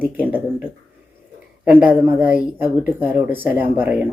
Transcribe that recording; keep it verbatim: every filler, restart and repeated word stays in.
ശ്രദ്ധിക്കേണ്ടതുണ്ട്. രണ്ടാമതായി ആ വീട്ടുകാരോട് സലാം പറയണം.